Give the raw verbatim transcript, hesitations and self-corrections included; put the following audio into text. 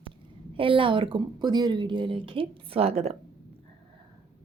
എല്ലാവർക്കും പുതിയൊരു വീഡിയോയിലേക്ക് സ്വാഗതം.